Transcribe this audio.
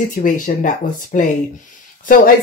Situation that was played. So I